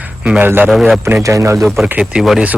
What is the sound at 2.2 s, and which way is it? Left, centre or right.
Speech, centre.